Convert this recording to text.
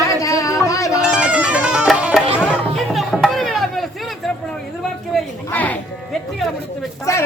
இந்த முப்பெரும் விழா மேல சீரும் சிறப்பு எதிர்பார்க்கவே இல்லை. வெற்றிகளை முடித்து விட்டார்.